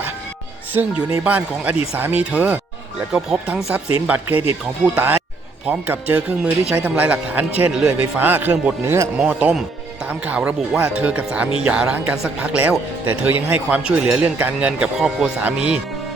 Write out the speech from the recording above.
ซึ่งอยู่ในบ้านของอดีตสามีเธอ และก็พบทั้งทรัพย์สินบัตรเครดิตของผู้ตาย พร้อมกับเจอเครื่องมือที่ใช้ทำลายหลักฐานเช่นเลื่อยไฟฟ้าเครื่องบดเนื้อหม้อต้ม ตามข่าวระบุว่าเธอกับสามีหย่าร้างกันสักพักแล้ว แต่เธอยังให้ความช่วยเหลือเรื่องการเงินกับครอบครัวสามี